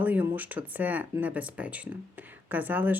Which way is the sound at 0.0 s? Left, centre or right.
Centre.